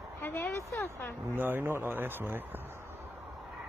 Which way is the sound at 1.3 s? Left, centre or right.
Right.